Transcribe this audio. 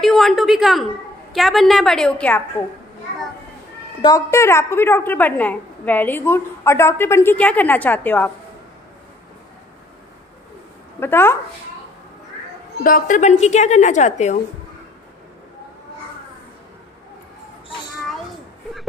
You want to become? क्या बनना है बड़े होके आपको? डॉक्टर। आपको भी डॉक्टर बनना है, वेरी गुड। और डॉक्टर बन के क्या करना चाहते हो आप? बताओ, डॉक्टर बन के क्या करना चाहते हो? पढ़ाई।